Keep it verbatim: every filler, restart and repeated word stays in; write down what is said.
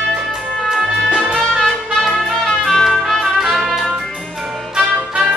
(no speech)